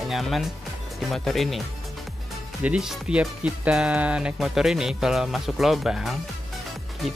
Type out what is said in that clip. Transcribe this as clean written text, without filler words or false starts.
Nyaman di motor ini. Jadi setiap kita naik motor ini, kalau masuk lubang,